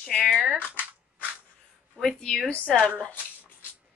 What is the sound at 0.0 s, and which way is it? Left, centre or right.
Speech, centre.